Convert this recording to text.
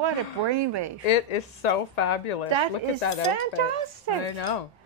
What a brainwave. It is so fabulous. Look That is at that outfit. Fantastic. I know.